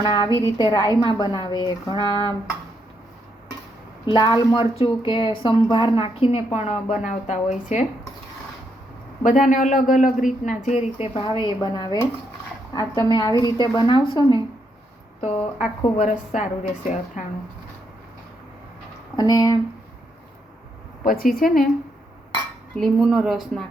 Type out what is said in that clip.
આવી રીતે રાઈમાં બનાવે, ઘણા લાલ મરચું કે સંભાર નાખીને પણ બનાવતા હોય છે. બધાને અલગ અલગ રીતના જે રીતે ભાવે એ બનાવે. આ તમે આવી રીતે બનાવશો ને તો આખું વરસ સારું રહેશે અથાણું. અને પછી છે ને લીંબુનો રસ નાખ.